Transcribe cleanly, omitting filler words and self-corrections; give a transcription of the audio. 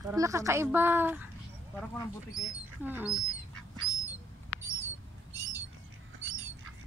Nakakaiba. Parang ko ng butik eh.